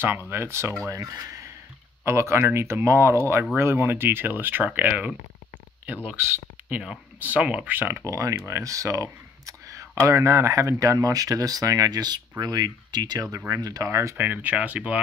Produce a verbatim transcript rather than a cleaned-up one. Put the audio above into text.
Some of it. So when I look underneath the model, I really want to detail this truck out. It looks, you know, somewhat presentable anyways. So other than that, I haven't done much to this thing. I just really detailed the rims and tires, painted the chassis black.